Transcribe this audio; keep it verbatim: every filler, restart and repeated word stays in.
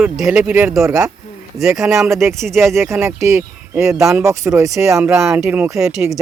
ঢেলে পীরের দরগা, যেখানে আমরা দেখছি যে যেখানে একটি এ, দান বক্স রয়েছে। আমরা আন্টির মুখে ঠিক।